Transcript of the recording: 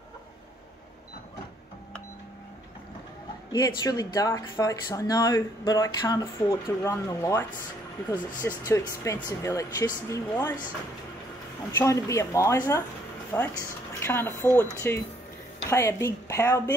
Yeah, it's really dark, folks, I know, but I can't afford to run the lights because it's just too expensive electricity-wise. I'm trying to be a miser, folks. I can't afford to pay a big power bill.